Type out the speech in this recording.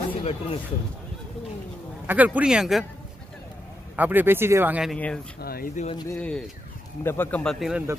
Uncle புடிங்க uncle, அப்படியே பேசிட்டே வாங்க நீங்கள். இது வந்து இந்த பக்கம் பார்த்தீங்கன்னா இந்த.